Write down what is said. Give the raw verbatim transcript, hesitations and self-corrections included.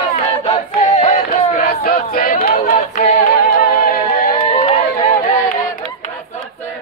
Молодцы, красавцы, молодцы.